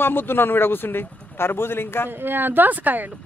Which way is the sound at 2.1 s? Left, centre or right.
Right.